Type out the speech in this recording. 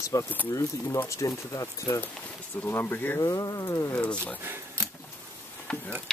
It's about the groove that you notched into that. This little number here. Oh. Yeah, yeah.